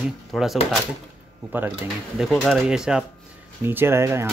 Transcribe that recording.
थोड़ा सा उठा के ऊपर रख देंगे। देखो अगर ऐसे आप नीचे रहेगा यहाँ।